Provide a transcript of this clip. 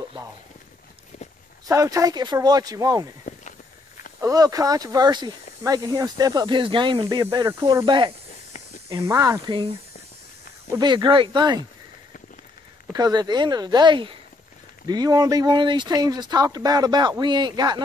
Football. So take it for what you want it. A little controversy making him step up his game and be a better quarterback, in my opinion, would be a great thing. Because at the end of the day, do you want to be one of these teams that's talked about we ain't got no